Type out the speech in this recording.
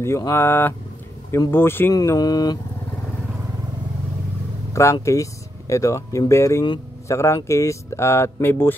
Yung bushing nung crankcase, ito, yung bearing sa crankcase at may bushing.